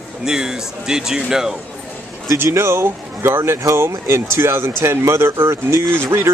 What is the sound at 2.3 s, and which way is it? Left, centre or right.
Speech, right.